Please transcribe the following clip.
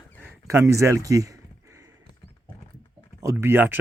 Kamizelki, odbijacze.